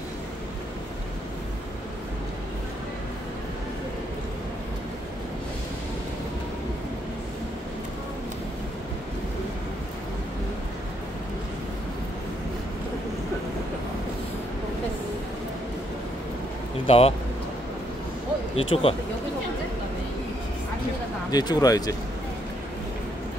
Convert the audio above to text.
이리 나와. 이쪽 가. 이제 이쪽으로 와야지.